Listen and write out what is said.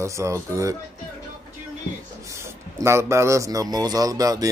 It's all good. Not about us no more. It's all about them.